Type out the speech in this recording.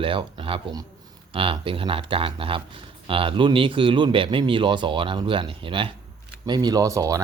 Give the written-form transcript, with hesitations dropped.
แล้วนะครับผม เป็นขนาดกลางนะครับ รุ่นนี้คือรุ่นแบบไม่มีรอสอนะเพื่อนๆเห็นไหม ไม่มีรอสอนะ